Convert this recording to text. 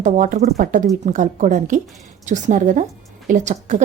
Water కూడా పట్టదు వీటిని కలుపుకోవడానికి. చూస్తున్నారు కదా, ఇలా చక్కగా.